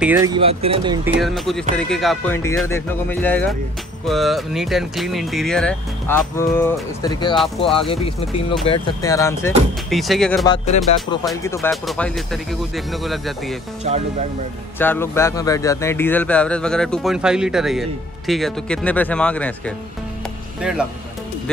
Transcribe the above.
Interior की बात करें तो इंटीरियर में कुछ इस तरीके का आपको इंटीरियर देखने को मिल जाएगा। Neat and clean interior है। आप इस तरीके आपको आगे भी इसमें 3 लोग बैठ सकते हैं आराम से। पीछे की अगर बात करें बैक प्रोफाइल की तो बैक प्रोफाइल इस तरीके कुछ देखने को लग जाती है। 4 लोग बैक में बैठ जाते हैं। 4 लोग बैक में बैठ जाते हैं। डीजल पे एवरेज वगैरह 2.5 लीटर है ये। ठीक है, तो कितने पैसे मांग रहे हैं इसके? 1.5 लाख रुपए।